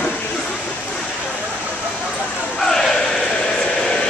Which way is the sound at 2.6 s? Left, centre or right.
Centre.